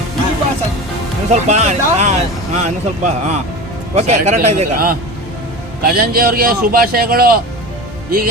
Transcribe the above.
ಇನ್ನೊಂದು ಸ್ವಲ್ಪ, ಇನ್ನೊಂದು ಸ್ವಲ್ಪ. ಓಕೆ, ಕರೆಕ್ಟ್ ಇದೆ ಈಗ. ಖಜಾಂಚಿ ಅವ್ರಿಗೆ ಶುಭಾಶಯಗಳು. ಈಗ.